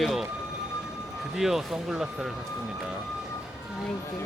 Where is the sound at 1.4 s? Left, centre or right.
Centre.